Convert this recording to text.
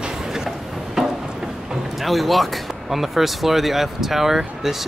Now we walk on the first floor of the Eiffel Tower. This